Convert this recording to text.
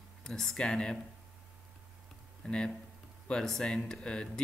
Scanf અને percent.